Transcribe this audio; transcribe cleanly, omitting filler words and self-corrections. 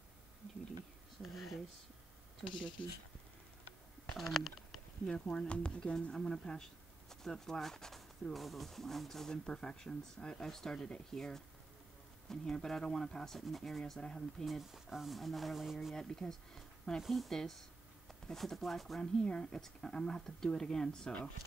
Judy. So here it is, Tokidoki unicorn, and again I'm gonna pass the black through all those lines of imperfections. I started it here and here, but I don't want to pass it in the areas that I haven't painted another layer yet, because when I paint this, if I put the black around here, I'm gonna have to do it again. So.